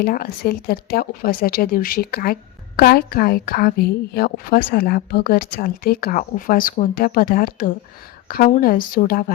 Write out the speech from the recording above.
असेल तर त्या उपवासाच्या दिवशी काय काय काय खावे? या उपवासाला भगर चालते का? उपवास कोणत्या पदार्थ खाऊनच सोडावा?